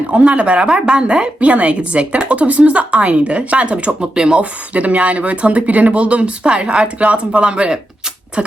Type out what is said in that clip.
Onlarla beraber ben de Viyana'ya gidecektim. Otobüsümüz de aynıydı. Ben tabii çok mutluyum. Of dedim yani, böyle tanıdık birini buldum. Süper, artık rahatım falan böyle.